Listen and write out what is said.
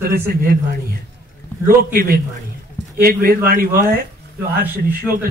तरह से वेदवाणी है, लोक की वेदवाणी है। एक वेदवाणी वह है जो आर्ष ऋषियों के।